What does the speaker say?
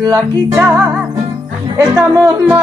Flaquita, estamos más.